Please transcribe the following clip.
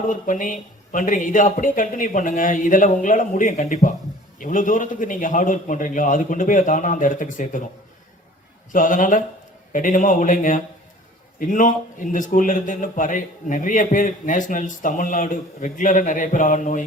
Work பண்ணி பண்றீங்க. இதை அப்படியே கண்டினியூ பண்ணுங்க. இதெல்லாம் உங்களால முடியும் கண்டிப்பா. எவ்வளவு தூரத்துக்கு நீங்க ஹார்ட் ஒர்க் பண்றீங்களோ அது கொண்டு போய் தானா அந்த இடத்துக்கு சேர்த்துரும். ஸோ அதனால கடினமா உழைங்க. இன்னும் இந்த ஸ்கூல்ல இருந்து இன்னும் நிறைய பேர் நேஷனல்ஸ், தமிழ்நாடு ரெகுலராக நிறைய பேர் ஆடணும்.